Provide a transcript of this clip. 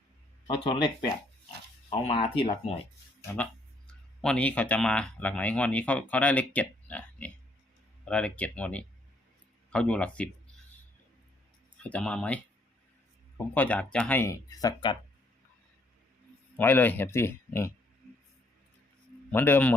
เขาชนเลข8เขามาที่หลักหน่วยนะครับ งวดนี้เขาจะมาหลักไหนงวดนี้เขาได้เลข7นะนี่ เขาได้เลข7งวดนี้ เขาอยู่หลัก10เขาจะมาไหม ผมก็อยากจะให้สกัด ไว้เลย FC นี่ เหมือนเดิม